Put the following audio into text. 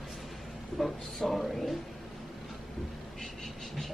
I'm sorry.